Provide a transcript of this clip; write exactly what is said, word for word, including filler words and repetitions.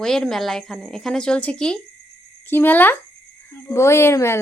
বইয়ের মেলা এখানে। এখানে চলছে কি কি মেলা? বইয়ের মেলা।